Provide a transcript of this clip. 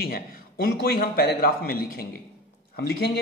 हैं उनको ही हम पैराग्राफ में लिखेंगे। हम लिखेंगे।